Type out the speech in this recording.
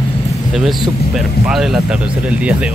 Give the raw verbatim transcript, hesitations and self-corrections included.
Se ve súper padre el atardecer el día de hoy.